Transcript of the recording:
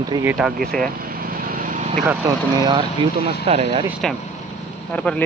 Entry gate आगे से है, दिखाता हूँ तुम्हें यार। व्यू तो मस्त आ रहा है यार इस टाइम यार, पर।